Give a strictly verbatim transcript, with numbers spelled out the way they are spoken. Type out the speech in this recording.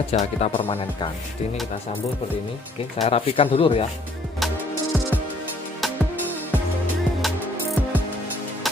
Aja kita permanenkan. Jadi ini kita sambung seperti ini. Oke, saya rapikan dulu ya.